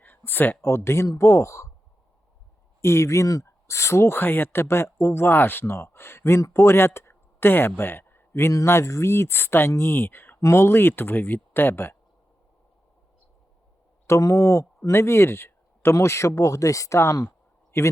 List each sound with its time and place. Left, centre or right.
0.0 s a sound: left
0.6 s speech: left
2.8 s speech: left
8.6 s speech: left
10.4 s speech: left
14.1 s speech: left
14.8 s speech: left
17.2 s a sound: left